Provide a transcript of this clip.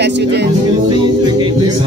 Yes, you did.